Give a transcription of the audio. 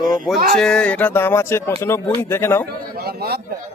তো বলছে এটা দাম আছে 95, দেখে নাও।